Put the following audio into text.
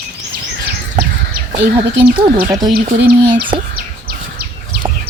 এইভাবে কিন্তু ডোটা তৈরি করে নিয়েছি।